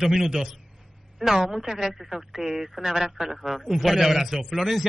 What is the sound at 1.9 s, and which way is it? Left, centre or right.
Speech, centre.